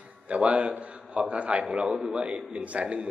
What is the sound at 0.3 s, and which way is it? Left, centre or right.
A man's voice, right.